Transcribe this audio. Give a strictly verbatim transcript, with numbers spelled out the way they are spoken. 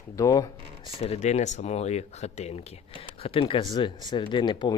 До середини самої хатинки. Хатинка з середини повністю.